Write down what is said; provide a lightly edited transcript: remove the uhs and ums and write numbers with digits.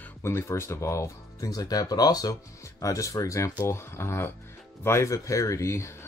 when they first evolve, things like that. But also, just for example, Viviparity.